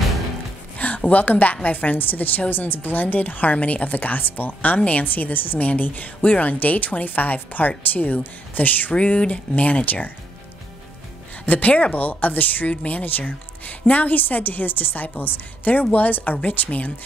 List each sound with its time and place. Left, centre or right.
0.7 s a woman's voice: left
11.4 s a woman's voice: left